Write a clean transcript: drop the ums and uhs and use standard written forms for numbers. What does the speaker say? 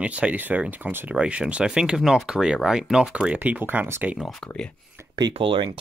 You take this further into consideration. So think of North Korea, right? North Korea, people can't escape North Korea. People are in